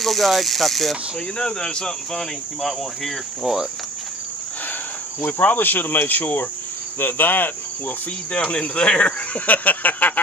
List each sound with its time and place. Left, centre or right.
0.0 s speech: centre
1.4 s speech: centre
5.2 s speech: left
8.3 s speech: left
9.5 s speech: left